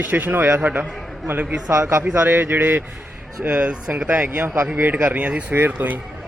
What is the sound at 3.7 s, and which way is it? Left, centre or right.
Speech, right.